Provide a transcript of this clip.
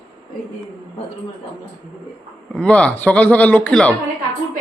ওই যে বাথরুমের গামলা। বাহ, সকাল সকাল লক্ষ্মী লাভ। কাকুর।